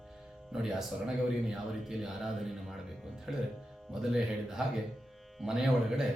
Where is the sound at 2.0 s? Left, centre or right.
Centre.